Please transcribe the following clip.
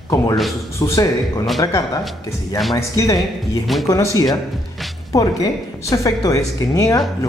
Como lo sucede con otra carta que se llama Skill Drain y es muy conocida porque su efecto es que niega